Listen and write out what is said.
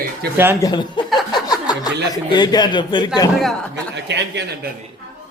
Can can. A can పెరుగు can. Can can అంటది.